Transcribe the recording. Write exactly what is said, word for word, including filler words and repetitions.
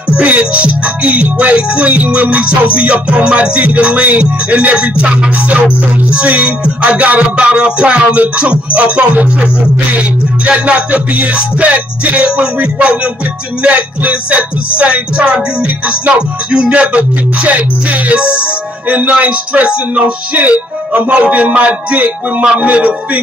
Bitch, eat way clean when we hoes be up on my dingaling. And every time I sell from the scene, I got about a pound or two up on the triple beam. That not to be expected when we rolling with the necklace. At the same time, you niggas know you never can check this. And I ain't stressing no shit. I'm holding my dick with my middle finger.